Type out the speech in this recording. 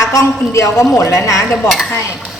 กล้องคนเดียวก็หมดแล้วนะ จะบอกให้